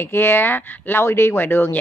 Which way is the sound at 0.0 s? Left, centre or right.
Left.